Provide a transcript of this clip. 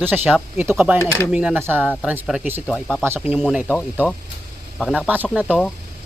Doon sa shop, ito kabayan, assuming na nasa transfer case ito, ipapasok niyo muna ito. Pag nakapasok na to,